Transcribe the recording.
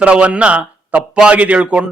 ಮಂತ್ರವನ್ನ ತಪ್ಪಾಗಿ ತಿಳ್ಕೊಂಡು.